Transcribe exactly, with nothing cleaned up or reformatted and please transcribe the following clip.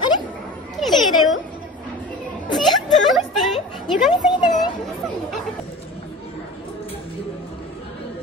あれ？綺麗だよ。ちょっとどうして？歪みすぎてない？